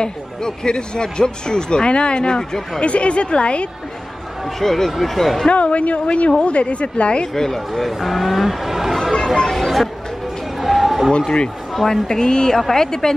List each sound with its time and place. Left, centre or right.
0.7 s speech: left
2.8 s a woman's voice: left
4.6 s a woman's voice: centre
5.5 s a woman's voice: left
7.3 s a woman's voice: centre
7.7 s speech: centre
9.1 s speech: centre
10.6 s chatter: centre
11.7 s a woman's voice: centre